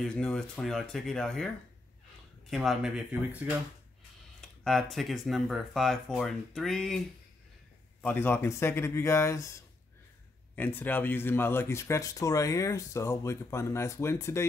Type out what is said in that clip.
Newest $20 ticket out here. Came out maybe a few weeks ago. I have tickets number 5, 4, and 3. Bought these all consecutive, you guys. And today I'll be using my lucky scratch tool right here. So hopefully we can find a nice win today,